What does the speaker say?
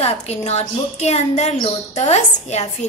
आपके नोटबुक के अंदर लोटस या फिर